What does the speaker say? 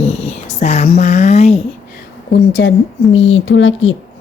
สามไม้ คุณจะมีธุรกิจ